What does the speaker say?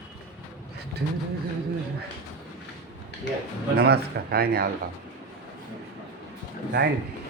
नमस्कार. काय नाही आलो, काय नाही.